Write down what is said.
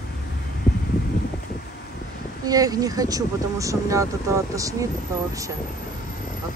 Я их не хочу, потому что меня от этого тошнит, это вообще.